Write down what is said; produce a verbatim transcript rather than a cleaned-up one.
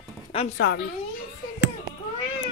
I'm sorry.